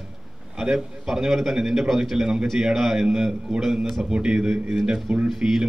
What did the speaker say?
അതേ പറഞ്ഞ പോലെ തന്നെ നിന്റെ പ്രോജക്റ്റ് അല്ലേ, നമുക്ക് ചെയ്യാടാ എന്ന് കൂടെ നിന്ന് സപ്പോർട്ട് ചെയ്ത് ഇതിന്റെ ഫുൾ ഫീലും.